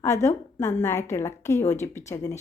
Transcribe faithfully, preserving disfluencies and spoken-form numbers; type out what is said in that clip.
അതും നന്നായിട്ട് ഇളക്കി യോജിപ്പിച്ചതിന്.